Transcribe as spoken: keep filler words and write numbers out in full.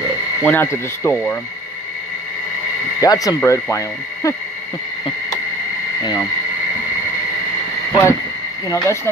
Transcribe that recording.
Went out to the store, got some bread finally. You know, but you know, that's not.